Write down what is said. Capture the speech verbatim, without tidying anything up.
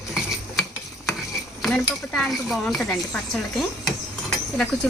మినపప్పు తాలింపు బాగుంటుందండి పచ్చళ్ళకి. ఇలా కొంచెం.